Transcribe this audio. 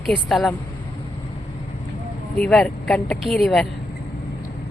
స్థలం river, కంటకి river.